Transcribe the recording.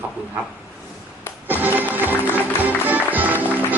ขอบคุณครับ